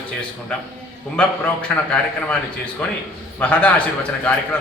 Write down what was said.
చేసుకుంటాం. కుంభప్రోక్షణ కార్యక్రమాన్ని చేసుకొని మహదాశీర్వచన కార్యక్రమం.